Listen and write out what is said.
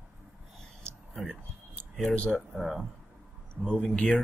Okay, here's a moving gear.